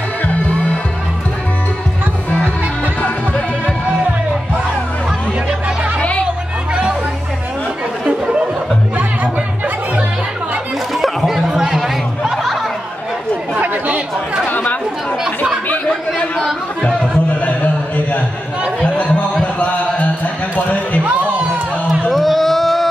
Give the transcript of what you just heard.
ຂໍໂທດຫຼາຍໆເດີ ເມື່ອກີ້ນີ້ ທາງນັກຮ້ອງເພິ່ນວ່າຍັງບໍ່ໄດ້ເຕັມຂໍ້ ເພິ່ນເອົາ.